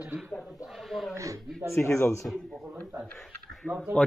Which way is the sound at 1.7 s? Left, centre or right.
Left.